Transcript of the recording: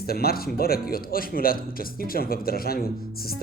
Jestem Marcin Borek i od 8 lat uczestniczę we wdrażaniu systemu.